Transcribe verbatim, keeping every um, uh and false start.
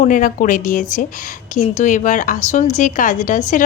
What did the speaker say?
বোনেরা করে দিয়েছে, কিন্তু এবার আসল যে কাজটা সেটা।